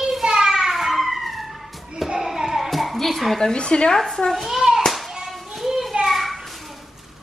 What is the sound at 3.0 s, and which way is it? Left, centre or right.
Speech, centre.